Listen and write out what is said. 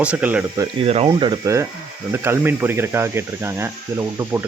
தோசைக்கல் அடுப்பு. இது ரவுண்ட் அடுப்பு. இது வந்து கல்மீன் பொரிக்கிறதுக்காக கேட்டிருக்காங்க. இதில் உட்டு போட்டு.